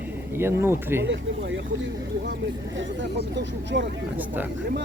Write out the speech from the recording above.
Є нутрі. Я ходив кругами, я за те пам'ятав, що вчора Ось так.